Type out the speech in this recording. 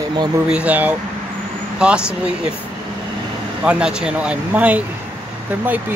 Get more movies out. Possibly if on that channel there might be.